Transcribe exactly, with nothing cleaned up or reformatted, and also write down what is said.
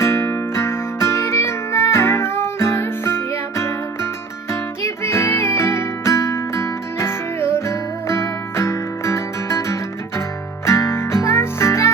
Yerinden olmuş yaprak gibi düşüyoruz. Başta.